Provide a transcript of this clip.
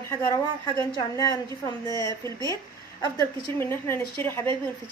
حاجة روعه وحاجه انت عاملاها نضيفه في البيت، أفضل كتير من ان إحنا نشتري حبايبي.